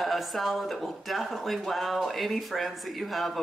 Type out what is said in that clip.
A salad that will definitely wow any friends that you have